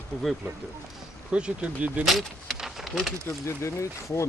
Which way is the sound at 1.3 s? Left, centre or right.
Right.